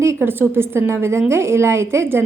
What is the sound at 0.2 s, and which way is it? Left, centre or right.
A woman's voice, right.